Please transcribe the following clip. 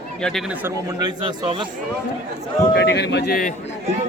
या ठिकाणी सर्व मंडळीचं स्वागत. या ठिकाणी माझे.